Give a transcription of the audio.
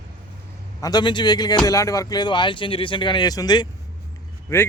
అంతకుమించి వెహికల్కి అయితే ఎలాంటి వర్క్ లేదు. ఆయిల్ చేంజ్ రీసెంట్గానే చేసింది వెహికల్.